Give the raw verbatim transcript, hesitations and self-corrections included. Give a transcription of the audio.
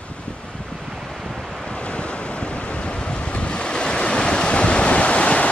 (no speech)